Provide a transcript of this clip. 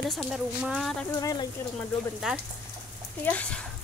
Udah sampai rumah, tapi Unai lagi ke rumah dulu bentar. Ya guys.